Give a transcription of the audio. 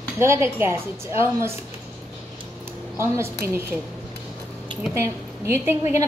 Look at that, guys. It's almost finished it. You think we're gonna